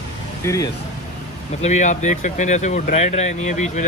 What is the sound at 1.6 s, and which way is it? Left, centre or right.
Speech, left.